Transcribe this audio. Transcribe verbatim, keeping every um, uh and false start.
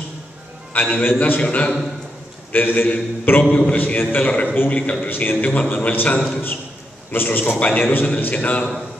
A nivel nacional, desde el propio presidente de la República, el presidente Juan Manuel Santos, nuestros compañeros en el Senado,